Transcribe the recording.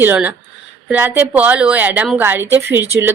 না। রাতে পল ও অ্যাডাম গাড়িতে ফিরছিল।